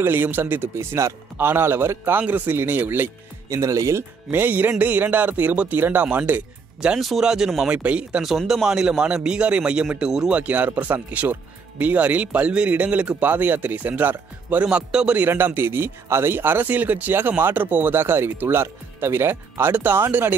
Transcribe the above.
தலைவர்களையும் சந்தித்து பேசினார். ஆனால் அவர் காங்கிரஸில் இணையவில்லை. இந்த நிலையில் மே 2, 2022ஆம் ஆண்டு ஜன் சூராஜ் எனும் அமைப்பை தன் சொந்த மாநிலமான பீகாரை மையமிட்டு உருவாக்கினார் பிரசாந்த் கிஷோர். பீகாரில் பல்வேறு இடங்களுக்கு பாத யாத்திரை சென்றார். வரும் அக்டோபர் 2ஆம் தேதி அதை அரசியல் கட்சியாக மாற்றப்போவதாக அறிவித்துள்ளார். தவிர அடுத்த ஆண்டு